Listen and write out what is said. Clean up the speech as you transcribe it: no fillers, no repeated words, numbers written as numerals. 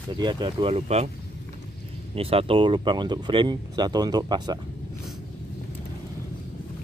Jadi ada dua lubang. Ini satu lubang untuk frame, satu untuk pasak.